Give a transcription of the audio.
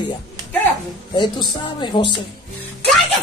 ¿Qué hago? Tú sabes, José. ¡Cállate!